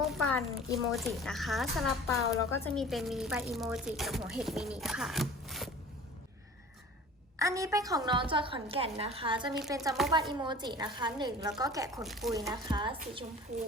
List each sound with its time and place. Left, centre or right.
0.0 s speech: centre
7.3 s a woman's voice: centre
12.0 s speech: centre
12.3 s a woman's voice: centre